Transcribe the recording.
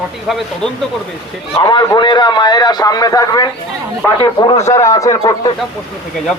সঠিকভাবে তদন্ত করবে? আমার বোনেরা, মায়েরা সামনে থাকবেন, বাকি পুরুষ যারা আছেন প্রত্যেক সেটা প্রশ্ন থেকে যাবে।